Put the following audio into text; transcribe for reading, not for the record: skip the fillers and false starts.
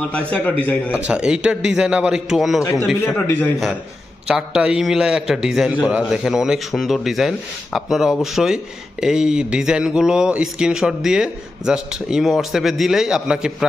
টাইসে একটা ডিজাইন হয়। আচ্ছা, এইটার ডিজাইন আবার একটু অন্যরকম, চারটা মিলিয়ে একটা ডিজাইন। হ্যাঁ, চারটা ই মিলায় একটা ডিজাইন করা। দেখেন অনেক সুন্দর ডিজাইন। আপনারা অবশ্যই এই ডিজাইনগুলো স্ক্রিনশট দিয়ে জাস্ট ইমো হোয়াটসঅ্যাপে দিলেই আপনাকে।